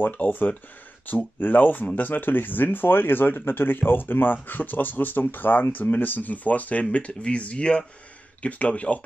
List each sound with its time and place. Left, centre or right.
0.0 s speech: left